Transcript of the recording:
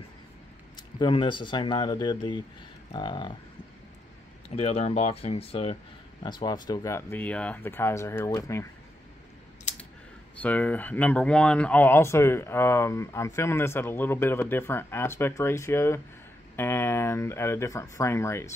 Filming this the same night I did the other unboxing, so that's why I've still got the Kizer here with me. So number one, oh, also I'm filming this at a little bit of a different aspect ratio and at a different frame rate.